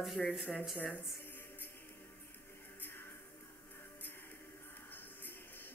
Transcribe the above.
Hearing fan chants.